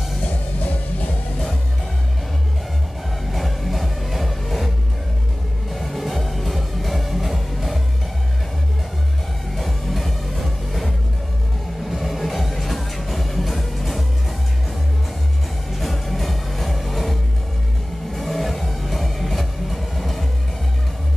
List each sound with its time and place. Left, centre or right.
0.3 s music: left
3.3 s music: centre
9.6 s music: centre
15.7 s music: centre
18.1 s vehicle: centre